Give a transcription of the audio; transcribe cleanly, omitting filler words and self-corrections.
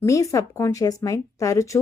మీ subconscious mind తరచూ